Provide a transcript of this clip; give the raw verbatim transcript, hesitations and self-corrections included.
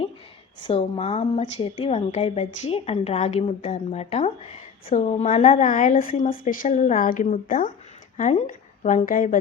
So మా అమ్మ చేతి వంకాయ బజ్జీ అండ్ రాగి ముద్ద అనమాట. సో మన రాయలసీమ స్పెషల్ రాగి ముద్ద అండ్ వంకాయ బజ్జీ.